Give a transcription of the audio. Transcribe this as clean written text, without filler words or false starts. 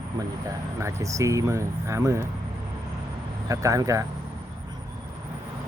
มันก็น่าจะ4 มื้อ5 มื้อ อาการก็